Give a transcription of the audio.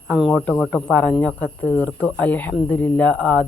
അങ്ങോട്ടും ഇങ്ങോട്ടും പറഞ്ഞൊക്കെ തീർത്തു. അൽഹംദുലില്ലാ.